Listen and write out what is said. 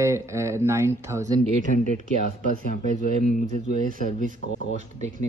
9800 के आसपास यहाँ पे जो है मुझे जो है सर्विस कॉस्ट देखने।